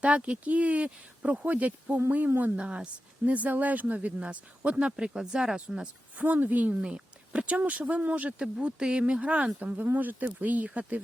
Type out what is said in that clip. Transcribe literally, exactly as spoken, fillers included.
Так, які проходять помимо нас, незалежно від нас. От, наприклад, зараз у нас фон війни. Причому, що ви можете бути емігрантом, ви можете виїхати.